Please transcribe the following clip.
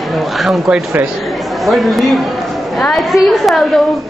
No, I'm quite fresh. Quite relieved. It seems although.